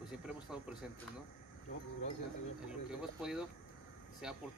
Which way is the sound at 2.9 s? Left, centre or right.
Centre.